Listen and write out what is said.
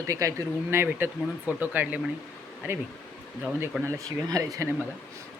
ते काय ते रूम नाही भेटत म्हणून फोटो काढले म्हणे. अरे भाई, जाऊन दे, कोणाला शिव्या मारायच्या नाही मला.